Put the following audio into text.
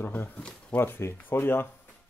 Trochę łatwiej. Folia.